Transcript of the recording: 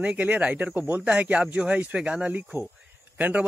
के लिए राइटर को बोलता है कि आप जो है इस पे गाना लिखो।